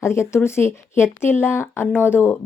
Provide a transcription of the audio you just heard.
ಅದಕ್ಕೆ ತುಳಸಿ ಎತ್ತಿಲ್ಲ ಅನ್ನೋದು.